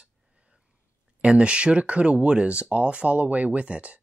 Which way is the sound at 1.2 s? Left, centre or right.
Right.